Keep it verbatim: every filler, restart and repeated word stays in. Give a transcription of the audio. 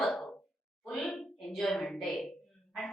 బతుకు, ఫుల్ ఎంజాయ్మెంటే. అంటే.